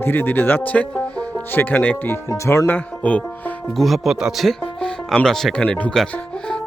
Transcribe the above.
ধীরে ধীরে যাচ্ছে। সেখানে একটি ঝর্ণা ও গুহাপথ আছে, আমরা সেখানে ঢুকার।